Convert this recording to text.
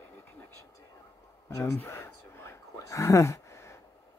Any connection to him. Just answer my question.